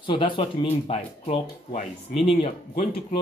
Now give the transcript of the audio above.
So that's what you mean by clockwise, meaning you're going to